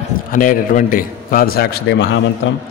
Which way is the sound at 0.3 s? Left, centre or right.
Left.